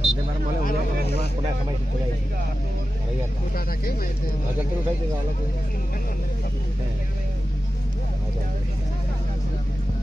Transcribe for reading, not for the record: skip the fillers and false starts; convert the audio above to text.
ବନ୍ଦେ ଭାରତ ବୋଲେ ଓଡ଼ିଆ। କୋନା ସମୟ। ଜଲ୍ଦି ଉଠାଇ।